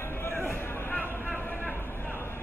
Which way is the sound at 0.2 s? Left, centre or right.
Left.